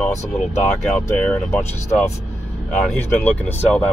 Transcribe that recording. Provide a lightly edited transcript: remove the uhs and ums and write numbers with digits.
Awesome little dock out there and a bunch of stuff. And he's been looking to sell that.